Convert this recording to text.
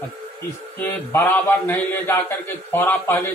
इसके बराबर नहीं ले जाकर के थोड़ा पहले।